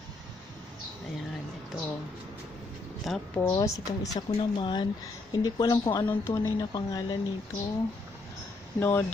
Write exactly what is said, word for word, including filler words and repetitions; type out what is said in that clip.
Ayan, ito. Tapos, itong isa ko naman, hindi ko alam kung anong tunay na pangalan nito. Nodo.